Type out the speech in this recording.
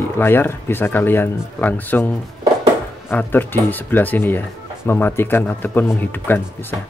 layar bisa kalian langsung atur di sebelah sini ya, mematikan ataupun menghidupkan bisa.